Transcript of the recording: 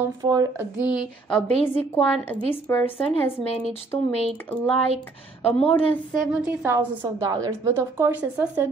For the basic one, this person has managed to make like more than $70,000. But of course, as I said